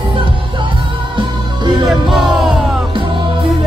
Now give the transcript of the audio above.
Il est mort. Il